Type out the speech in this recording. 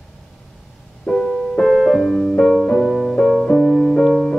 (no speech)